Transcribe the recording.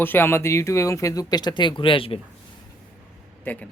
অবশ্যই আমাদের ইউটিউব এবং ফেসবুক পেজটা থেকে ঘুরে আসবেন। দেখেন।